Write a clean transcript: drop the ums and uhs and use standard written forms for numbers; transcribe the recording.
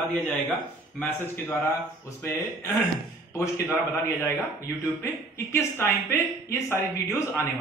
दिया जाएगा, मैसेज के द्वारा, उस पे पोस्ट के द्वारा बता दिया जाएगा यूट्यूब पे कि किस टाइम पे ये सारी वीडियोस आने।